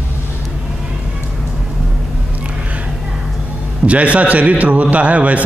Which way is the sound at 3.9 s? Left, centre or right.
Right.